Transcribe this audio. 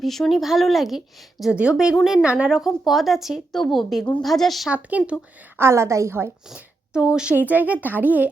ভীষণই ভালো লাগে। যদিও বেগুনের নানা রকম পদ আছে, তবুও বেগুন ভাজার স্বাদ কিন্তু আলাদাই হয়। তো সেই জায়গায় দাঁড়িয়ে।